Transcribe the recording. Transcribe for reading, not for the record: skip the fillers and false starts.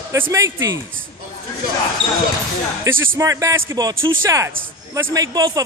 Let's make these. This is smart basketball. 2 shots. Let's make both of them.